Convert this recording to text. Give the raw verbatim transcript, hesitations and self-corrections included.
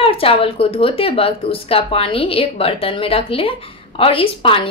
और चावल को धोते वक्त उसका पानी एक बर्तन में रख लें और इस पानी।